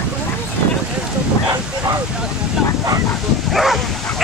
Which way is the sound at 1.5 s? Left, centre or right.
Right.